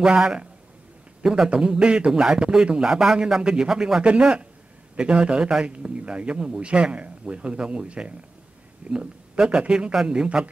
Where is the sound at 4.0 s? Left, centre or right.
Right.